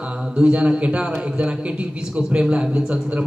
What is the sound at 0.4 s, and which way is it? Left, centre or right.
A man's voice, centre.